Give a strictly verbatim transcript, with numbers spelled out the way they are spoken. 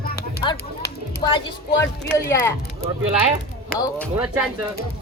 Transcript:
અને પાછી સ્કોર્પિયો લઈ આયા. સ્કોર્પિયો લાયા? હઉ. મુહૂર્ત ચાલ છે.